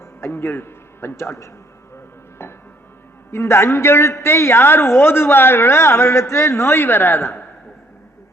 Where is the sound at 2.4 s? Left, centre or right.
Left.